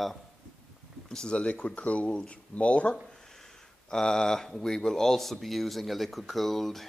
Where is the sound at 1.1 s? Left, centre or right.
Left.